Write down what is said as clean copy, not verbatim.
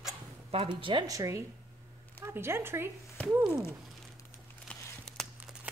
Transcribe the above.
Bobbie Gentry. Bobbie Gentry. Ooh.